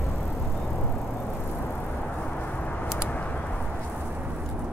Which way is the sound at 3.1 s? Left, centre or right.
Left.